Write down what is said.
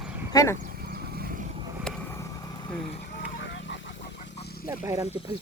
है ना? लय बाहेर आमची.